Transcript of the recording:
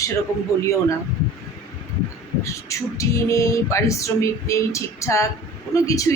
সেরকম বলিও না। ছুটি নেই, পারিশ্রমিক নেই ঠিকঠাক, কোনো কিছুই।